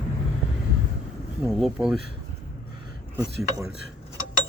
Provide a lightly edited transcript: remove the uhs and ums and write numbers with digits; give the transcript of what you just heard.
Ну, лопались оці пальці.